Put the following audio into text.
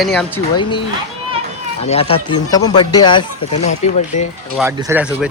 आणि आमची वहिनी आणि आता त्यांचा पण बर्थडे आज, तर त्यांना हॅपी बर्थडे, वाढदिवसाच्या शुभेच्छा.